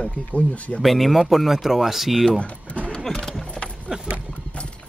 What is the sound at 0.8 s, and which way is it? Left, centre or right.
Speech, centre.